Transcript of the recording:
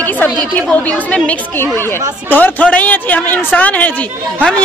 की सब्जी थी वो भी उसमें मिक्स की हुई है। ढोर थोड़े ही है जी, हम इंसान हैं जी। हम।